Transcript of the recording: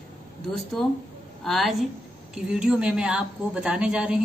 दोस्तों, आज की वीडियो में मैं आपको बताने जा रही